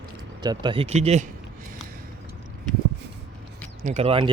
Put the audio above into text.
જતા શીખી જાય, નકર વાંઢી.